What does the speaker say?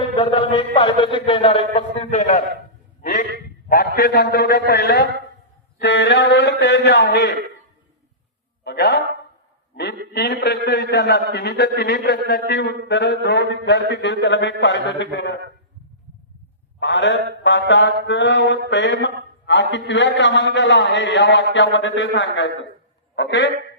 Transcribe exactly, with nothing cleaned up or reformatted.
विद्यार्थ्याला मी एक पारितोषिक देणार, एक बक्षीस देणार. एक वाक्य सांगतो का पहिलं, चेहऱ्यावर तेज आहे. बघा, मी तीन प्रश्न विचारणार, तिन्हीच्या तिन्ही प्रश्नाची उत्तर जो विद्यार्थी देईल त्याला मी एक पारितोषिक देणार. भारत माताचं प्रेम हा कितव्या क्रमांकाला आहे या वाक्यामध्ये ते सांगायचं. ओके.